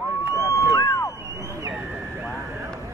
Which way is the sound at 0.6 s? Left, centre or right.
Left.